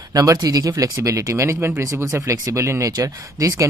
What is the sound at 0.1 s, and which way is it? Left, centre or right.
Speech, right.